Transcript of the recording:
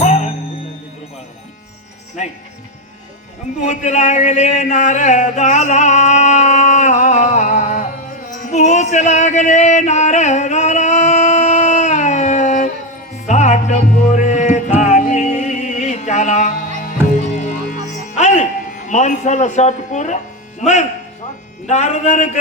नाही, भूत लागले नारदाला, भूत लागले नारदाला, 60 पोरे झाली त्याला. आणि माणसाला 60 पोर. मग नारदाने.